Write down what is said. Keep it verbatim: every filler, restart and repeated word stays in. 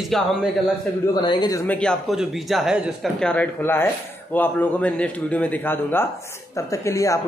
इसका हम एक अलग से वीडियो बनाएंगे जिसमें कि आपको जो वीजा है जिसका क्या रेट खुला है वो आप लोगों को मैं नेक्स्ट वीडियो में दिखा दूंगा। तब तक के लिए आप।